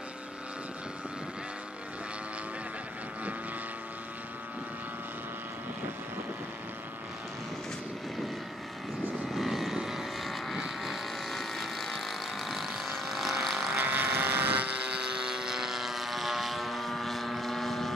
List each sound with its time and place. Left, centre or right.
9.3 s vehicle: centre
13.7 s a sound: right
14.6 s vehicle: centre